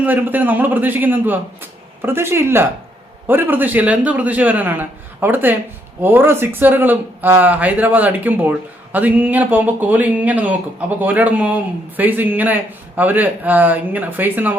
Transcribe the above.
വരുമ്പോഴത്തേനും നമ്മൾ പ്രതീക്ഷിക്കുന്ന എന്തുവാ? പ്രതീക്ഷയില്ല, ഒരു പ്രതീക്ഷയില്ല. എന്ത് പ്രതീക്ഷ വരാനാണ്? അവിടുത്തെ ഓരോ സിക്സറുകളും ഹൈദരാബാദ് അടിക്കുമ്പോൾ അതിങ്ങനെ പോകുമ്പോൾ കോഹ്ലി ഇങ്ങനെ നോക്കും. അപ്പോൾ കോഹ്ലിയുടെ ഫേസ് ഇങ്ങനെ അവർ ഇങ്ങനെ ഫേസിന്.